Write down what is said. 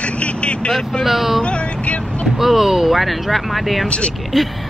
Buffalo. Whoa, I done dropped my damn chicken.